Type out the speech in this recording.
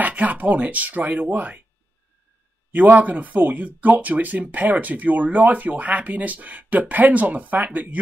Back up on it straight away. You are going to fall. You've got to. It's imperative. Your life, your happiness depends on the fact that